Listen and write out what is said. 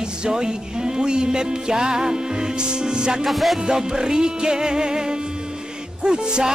Ζωή που είμαι πια σαν καφέδο μπρίκε κουτσά.